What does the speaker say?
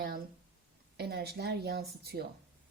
Enerjiler yansıtıyor.